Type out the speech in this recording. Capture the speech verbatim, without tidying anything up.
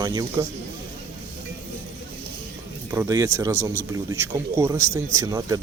Анівка. Продається разом з блюдечком Коростень, ціна п'ятдесят.